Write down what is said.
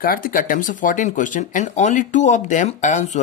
Karthik attempts 14 questions and only 2 of them answer.